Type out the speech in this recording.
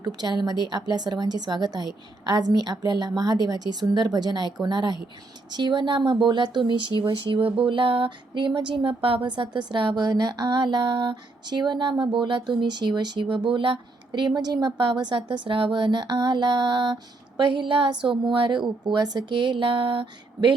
YouTube चॅनलमध्ये आपल्या सर्वांचे स्वागत आहे. आज मी आपल्याला महादेवाचे सुंदर भजन ऐकवणार आहे. शिवनाम बोला तुम्ही शिव शिव बोला, रिमझिम पावसात श्रावण आला. शिवनाम बोला तुम्ही शिव शिव बोला, रिमझिम पावसात श्रावण आला. पहिला सोमवार उपवास केला.